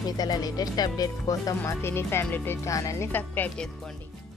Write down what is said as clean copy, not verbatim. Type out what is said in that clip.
రష్మితల latest updates కోసం మా సినీ family 2 ఛానల్ని సబ్స్క్రైబ్ చేసుకోండి.